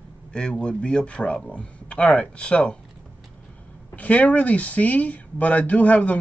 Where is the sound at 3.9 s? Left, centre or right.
Centre.